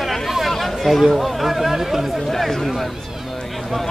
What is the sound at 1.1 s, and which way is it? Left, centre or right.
Speech, centre.